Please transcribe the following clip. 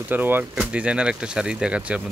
সুতার ওয়ার্কের ডিজাইনার একটা শাড়ি দেখাচ্ছি আপনাদের।